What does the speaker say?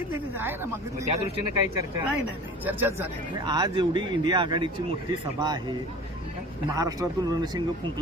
आहे ना, मागितली. त्या दृष्टीने काही चर्चा? नाही, चर्चाच झाली नाही. आज एवढी इंडिया आघाडीची मोठी सभा आहे, महाराष्ट्रातून रणशिंग फुंकलं.